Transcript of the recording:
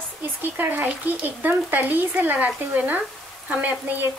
इसकी कढ़ाई की एकदम तली से लगाते हुए ना हमें अपने ये